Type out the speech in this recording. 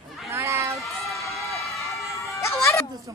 Not out.